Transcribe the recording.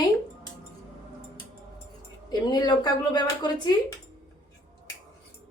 এমনি লঙ্কাগুলো ব্যবহার করেছি।